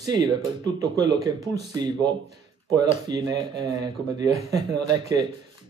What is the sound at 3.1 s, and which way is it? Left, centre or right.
Speech, centre.